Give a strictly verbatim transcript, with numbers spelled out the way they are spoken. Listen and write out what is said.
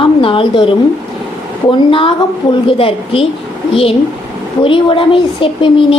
நாள்தொறும் பொன்னாகம் புல்குதற்கு என் புரிவுடைமை செப்புமினே.